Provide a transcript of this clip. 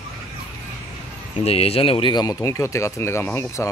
근데 예전에 우리가 뭐 돈키호테 같은 데 가면 한국 사람.